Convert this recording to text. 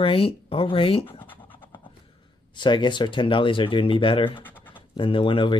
All right. So I guess our $10 are doing me better than the one over